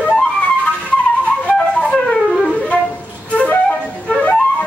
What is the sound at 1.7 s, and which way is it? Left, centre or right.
Wind instrument, centre.